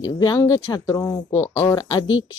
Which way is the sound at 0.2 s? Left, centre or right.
Centre.